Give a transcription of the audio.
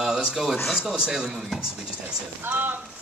Let's go with Sailor Moon again, since we just had Sailor Moon.